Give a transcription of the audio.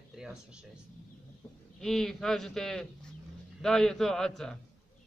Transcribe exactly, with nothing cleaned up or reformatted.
Tri osam šest. I kažete da je to Aca.